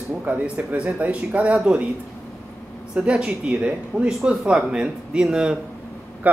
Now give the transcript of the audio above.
Care este prezent aici și care a dorit să dea citire unui scurt fragment din